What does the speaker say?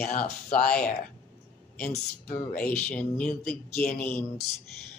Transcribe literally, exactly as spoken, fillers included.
Yeah, fire, inspiration, new beginnings.